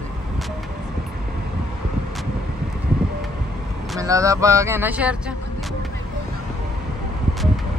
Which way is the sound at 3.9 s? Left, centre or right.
Centre.